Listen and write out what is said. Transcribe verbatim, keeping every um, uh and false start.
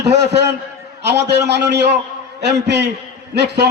হয়েছেন আমাদের মাননীয় এমপি নিক্সন।